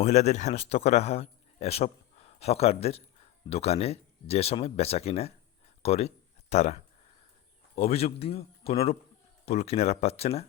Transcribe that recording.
মহিলাদের হেনস্থ করা হয় এসব হকারদের দোকানে যে সময় বেচাকিনা করে তারা। অভিযোগ দিয়েও কোনোরূপ কুলকিনারা পাচ্ছে না।